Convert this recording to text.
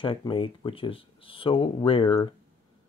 Checkmate, which is so rare.